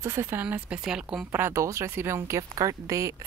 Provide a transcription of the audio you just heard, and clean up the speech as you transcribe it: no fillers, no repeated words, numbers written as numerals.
Estos están en especial, compra 2, recibe un gift card de